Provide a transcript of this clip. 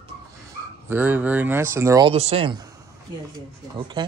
Very, very nice. And they're all the same. Yes. Okay.